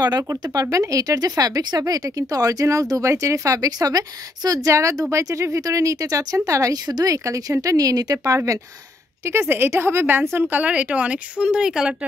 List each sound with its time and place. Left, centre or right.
0.0 s speech: right
7.6 s speech: right
9.2 s a woman's voice: right
10.5 s speech: right